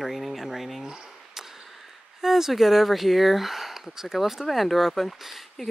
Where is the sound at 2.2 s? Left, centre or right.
Centre.